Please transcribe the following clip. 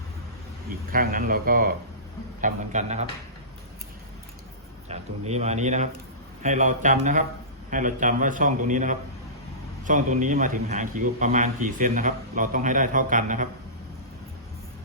อีกข้างนั้นเราก็ ทำเหมือนกันนะครับ จากตรงนี้มานี้นะครับ ให้เราจำนะครับ ให้เราจำว่าช่องตรงนี้นะครับ ช่องตรงนี้มาถึงหางคิ้วประมาณกี่เซนนะครับ เราต้องให้ได้เท่ากันนะครับ